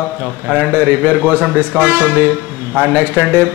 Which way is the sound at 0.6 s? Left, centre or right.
Right.